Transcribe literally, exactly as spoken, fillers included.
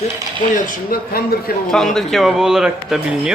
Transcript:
Konya dışında tandır kebabı olarak Tandır kebabı olarak da biliniyor.